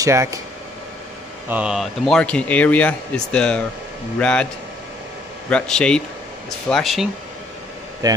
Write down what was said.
Check the marking area is the red shape is flashing. Then.